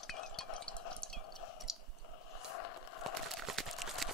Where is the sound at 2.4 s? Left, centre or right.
Left.